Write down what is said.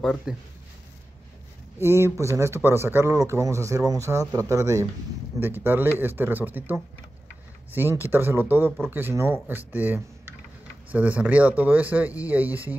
Parte. Y pues en esto, para sacarlo, lo que vamos a hacer, vamos a tratar de quitarle este resortito sin quitárselo todo, porque si no, se desenrieda todo ese y ahí sí.